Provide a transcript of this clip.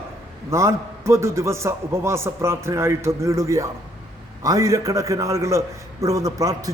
40 ദിവസ ഉപവാസ പ്രാർത്ഥനയായിട്ട് നീളുകയാണ്. ആയിരക്കണക്കിന് ആളുകൾ ഇവിടെ വന്ന് പ്രാർത്ഥിച്ചു.